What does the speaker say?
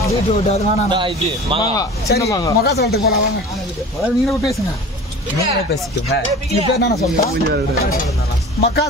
Beetroot அது வேணாம். இது மாங்காய். சரி, மக்காசோளத்துக்கு போகலாம் வாங்க. நீங்களே பேசுங்க. நீங்களே பேசிக்கோங்க. உங்க பேர் என்ன சொல்லிட்டா? மக்கா.